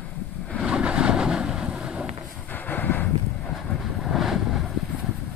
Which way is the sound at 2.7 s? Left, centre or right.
Left.